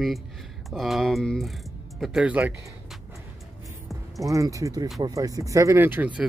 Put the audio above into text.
But there's like 1, 2, 3, 4, 5, 6, 7 entrances.